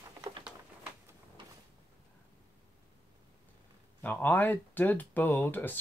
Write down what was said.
Now I did build a